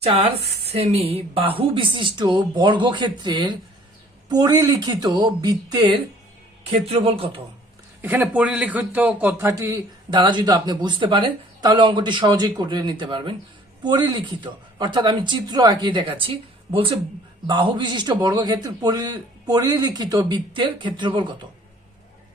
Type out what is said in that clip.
4 semi বাহু বিশিষ্ট বর্গক্ষেত্রের পরিলিখিত বৃত্তের ক্ষেত্রফল কত? এখানে পরিলিখিত কথাটি দ্বারা যদি আপনি বুঝতে পারেন, তাহলে অঙ্কটি সহজেই করে নিতে পারবেন। পরিলিখিত অর্থাৎ আমি চিত্র আঁকিয়ে দেখাচ্ছি। বলছে বাহু বিশিষ্ট বর্গক্ষেত্রের পরিলিখিত বৃত্তের ক্ষেত্রফল কত?